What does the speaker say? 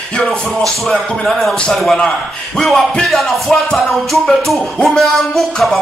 Hiyo ni Ufunuo sura ya 14 na mstari wa 8. Huyo wa pili anafuata na ujumbe tu, umeanguka.